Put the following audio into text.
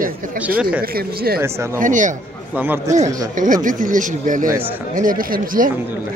شي بخير؟ بخير مزيان. الله يسهل. هانيه. الله ما رديت البال. ما رديتي ليش البال. الله يسخر. هانيه بخير مزيان. الحمد لله.